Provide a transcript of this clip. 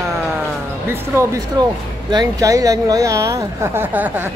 Bistro Bistro，靚仔靚女啊！